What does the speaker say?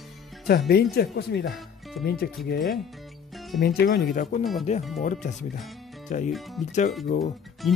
자, 메인 잭 꽂습니다. 자, 메인 잭 두 개. 자, 메인 잭은 여기다 꽂는 건데요. 뭐 어렵지 않습니다. 자, 이 밑자 이거.